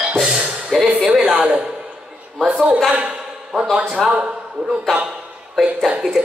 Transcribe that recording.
อย่าได้เสียเวลาเลย มาสู้กันเพราะตอนเช้ากูต้องกลับไปจัดกิจ